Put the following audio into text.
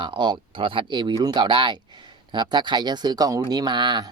ออกโทรทัศน์ AV รุ่นเก่าได้ นะครับถ้าใครจะซื้อกล่องรุ่นนี้มา